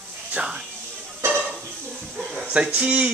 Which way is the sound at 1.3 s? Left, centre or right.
Right.